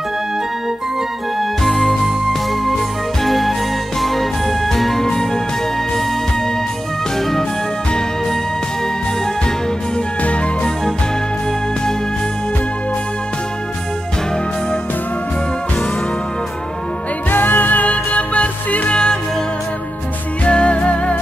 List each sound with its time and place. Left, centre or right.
1.4 s music: centre
7.2 s music: centre
10.2 s music: left
17.3 s music: left
20.4 s music: left